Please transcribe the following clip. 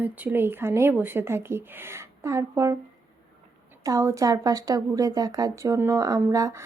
হচ্ছিলো এখানেই বসে থাকি। তারপর তাও চারপাশটা ঘুরে দেখার জন্য আমরা।